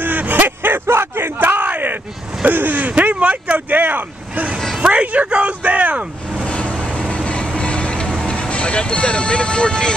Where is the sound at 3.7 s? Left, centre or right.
Right.